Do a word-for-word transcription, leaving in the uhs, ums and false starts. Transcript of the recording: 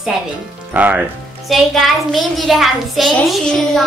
Seven. All right. So you guys, me and D J have the same, same shoes.